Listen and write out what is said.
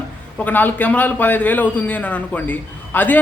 ఒక 4 కెమెరాలు 15,000 అవుతుంది అని అనుకోండి. అదే.